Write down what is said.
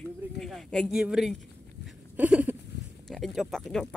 Ngagibrig. Ngajopak-jopak.